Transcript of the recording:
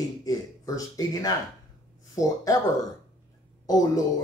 It. Verse 89. Forever, O Lord.